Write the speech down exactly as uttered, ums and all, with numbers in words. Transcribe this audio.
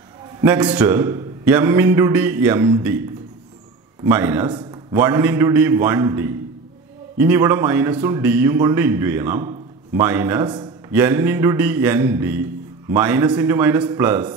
Next M into D M D minus one into D one D. ഇനി ഇവിടെ മൈനസും ഡിയും കൊണ്ട് into ചെയ്യണം. Minus N into D N D minus into minus plus.